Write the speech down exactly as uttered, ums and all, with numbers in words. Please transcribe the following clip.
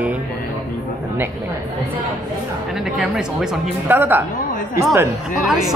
Neck, neck. And then the camera is always on him. Tak, tak, tak. No, it's Eastern. Oh, I.